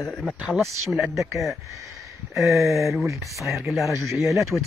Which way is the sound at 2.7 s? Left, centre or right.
Centre.